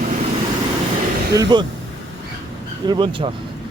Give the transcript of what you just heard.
1번 차.